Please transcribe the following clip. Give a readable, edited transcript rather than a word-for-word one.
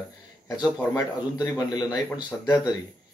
ह्याचं फॉर्मॅट अजून तरी बनलेलं नाही, पण सध्या तरी.